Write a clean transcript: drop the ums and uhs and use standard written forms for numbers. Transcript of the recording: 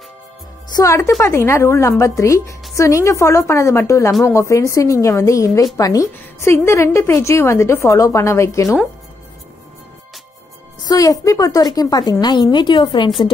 So அடுத்து பார்த்தீங்கன்னா rule number 3. So நீங்கள் ஃபாலோ பண்ணது மட்டும் இல்லாமல் உங்கள் ஃப்ரெண்ட்ஸையும் நீங்கள் வந்து இன்வைட் பண்ணி ஸோ இந்த ரெண்டு பேஜையும் வந்துட்டு ஃபாலோ பண்ண வைக்கணும். ஸோ FB பொறுத்த வரைக்கும் பார்த்தீங்கன்னா இன்வைட் your ஃப்ரெண்ட்ஸ்ன்ட்டு.